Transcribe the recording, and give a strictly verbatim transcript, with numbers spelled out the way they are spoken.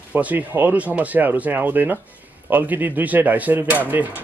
पछि अरू समस्याहरू चाहिँ आउँदैन। अलिकति दुई सय ढाई सय रुपियाँ हामीले।